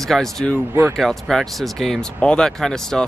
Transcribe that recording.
Guys do, workouts, practices, games, all that kind of stuff.